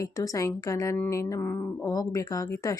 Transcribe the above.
ಇತ್ತು. ಸಾಯಂಕಾಲ ನಮ್ಮ ಹೋಗಬೇಕಾಗಿತ್ತು.